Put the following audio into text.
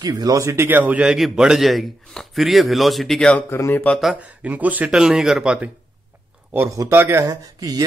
Velocity क्या हो जाएगी, बढ़ जाएगी। फिर ये वेलोसिटी क्या कर नहीं पाता, इनको सेटल नहीं कर पाते। और होता क्या है कि ये